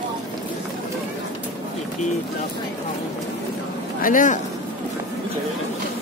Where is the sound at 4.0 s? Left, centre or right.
Left.